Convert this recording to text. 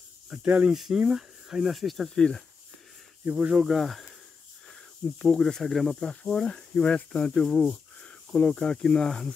Até ali em cima. Aí na sexta-feira eu vou jogar um pouco dessa grama para fora e o restante eu vou colocar aqui no